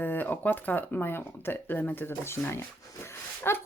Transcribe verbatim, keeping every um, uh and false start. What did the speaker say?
Okładka mają te elementy do wycinania. A